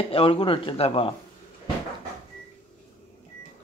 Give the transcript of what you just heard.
얼굴을 쳐다봐.